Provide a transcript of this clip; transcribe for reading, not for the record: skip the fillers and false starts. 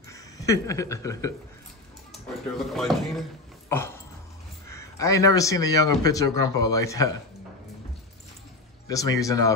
Right there looking like Kenan. Oh, I ain't never seen a younger picture of Grandpa like that. This when he was in